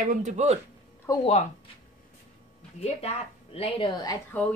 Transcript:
Room to put. Who won? Give that later. I told.